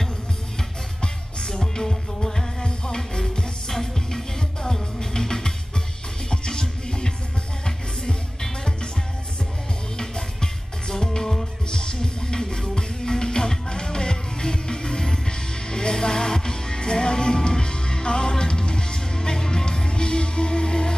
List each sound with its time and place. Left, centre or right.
1.0 s music: left
1.6 s music: centre
9.9 s music: left